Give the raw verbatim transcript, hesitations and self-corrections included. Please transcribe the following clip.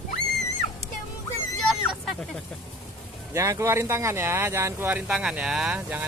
Jangan keluarin tangan ya, jangan keluarin tangan ya, jangan.